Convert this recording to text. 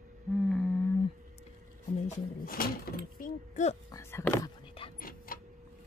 어메이징 그레이스 핑크 사과 화분이다.